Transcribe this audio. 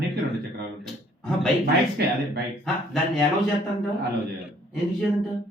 అన్నిటికీ రెండు చక్రాలు ఉంటాయి. బైక్. బైక్స్ అదే బైక్. దాన్ని ఎలా చేస్తారంటావు? అలో చేయాలి. ఎందుకు చేయాలంటావు?